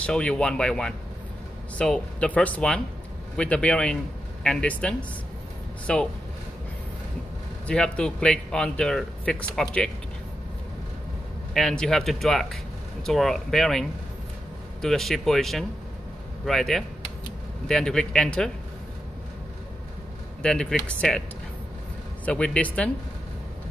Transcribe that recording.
Show you one by one. So the first one with the bearing and distance. So you have to click on the fixed object and you have to drag your bearing to the ship position right there. Then you click enter. Then you click set. So with distance,